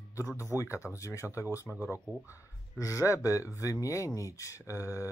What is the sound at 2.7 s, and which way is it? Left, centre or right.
Speech, left.